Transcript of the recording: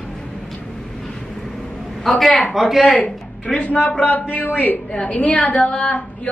Oke. Oke, Krisna Pratiwi. Ya, ini adalah.